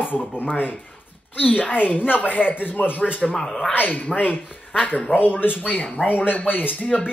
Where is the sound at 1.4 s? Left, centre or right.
Left.